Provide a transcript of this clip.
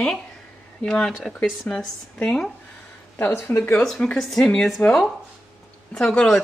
You want a Christmas thing? That was from the girls from Kasumi as well. So I've got all the